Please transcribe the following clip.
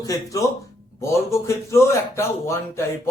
ক্ষেত্র, বর্গক্ষেত্র একটা ওয়ান টাইপ।